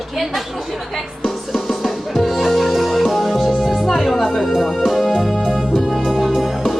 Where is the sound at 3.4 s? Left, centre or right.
Centre.